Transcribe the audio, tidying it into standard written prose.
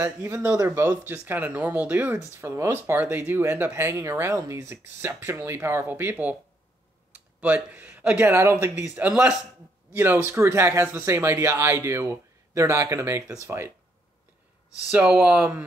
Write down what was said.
Even though they're both just kind of normal dudes for the most part, they do end up hanging around these exceptionally powerful people. But again, I don't think these, unless, you know, ScrewAttack has the same idea I do, they're not going to make this fight. So,